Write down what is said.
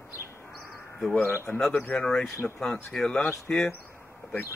There were another generation of plants here last year. They